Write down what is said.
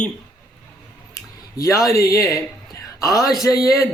ಯಾರಿಗೆ ಆಶೆಯೇ.